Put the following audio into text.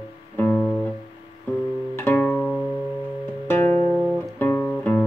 (no speech)